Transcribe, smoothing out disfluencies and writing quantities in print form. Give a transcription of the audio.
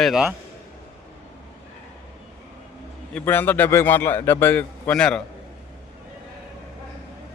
లేదా? ఇప్పుడు ఎంత? 70 కొన్నారు.